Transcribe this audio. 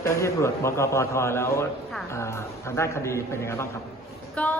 เจ้าหน้าที่ตำรวจบกปทแล้ว ค่ะ ทางด้านคดีเป็นยังไงบ้างครับ ก็